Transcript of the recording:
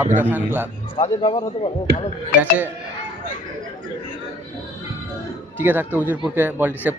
Fan club ম্যাচে টিকে থাকতে উজিরপুরকে বলটি সেভ।